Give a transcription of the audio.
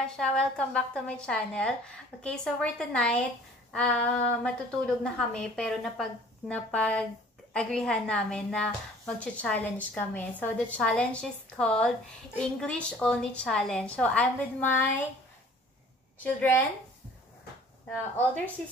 Siya, welcome back to my channel. Okay, so for tonight, matutulog na kami pero napag-agreehan namin na mag-challenge kami. So the challenge is called English Only Challenge. So I'm with my children, older sister.